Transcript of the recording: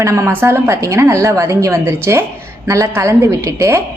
இப்போ நம்ம மசாலும் பார்த்திங்கன்னா நல்லா வதங்கி வந்துருச்சு. நல்லா கலந்து விட்டுட்டு.